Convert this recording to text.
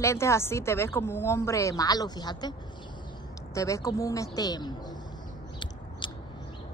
Lentes así, te ves como un hombre malo, fíjate. Te ves como un.